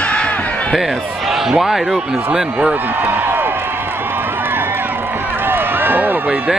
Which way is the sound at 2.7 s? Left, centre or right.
Right.